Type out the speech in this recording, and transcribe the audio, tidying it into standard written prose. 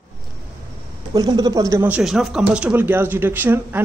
Welcome to the project demonstration of combustible gas detection and